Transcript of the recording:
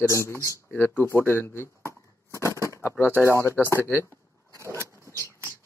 LNB, এটা 2 port LNB। আপনারা চাইলে আমাদের কাছ থেকে।